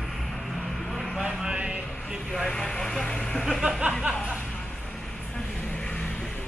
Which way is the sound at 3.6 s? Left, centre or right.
Centre.